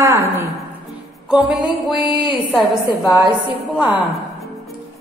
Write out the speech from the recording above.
Come linguiça, aí você vai circular.